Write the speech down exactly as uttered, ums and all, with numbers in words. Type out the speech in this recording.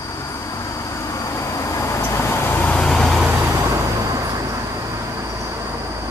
(no speech)